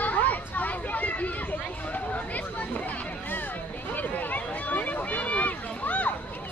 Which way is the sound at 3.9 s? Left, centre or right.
Left.